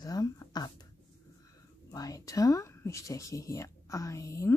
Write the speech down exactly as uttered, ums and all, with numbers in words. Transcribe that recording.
Ab. Weiter. Ich steche hier ein.